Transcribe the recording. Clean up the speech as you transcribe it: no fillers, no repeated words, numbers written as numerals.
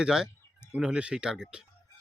যায়, উনি হলে সেই টার্গেট।